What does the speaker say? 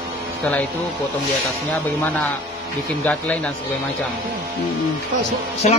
Setelah itu potong di atasnya, bagaimana bikin guideline dan sebagainya macam.